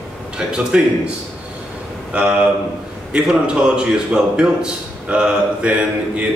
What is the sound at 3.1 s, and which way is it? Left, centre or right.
A man's voice, centre.